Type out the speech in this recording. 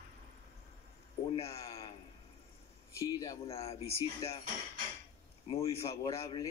Una gira, una visita muy favorable.